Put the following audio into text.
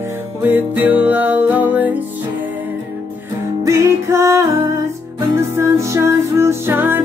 With you I'll always share. Because when the sun shines, we'll shine.